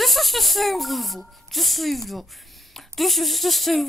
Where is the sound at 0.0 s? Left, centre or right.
Centre.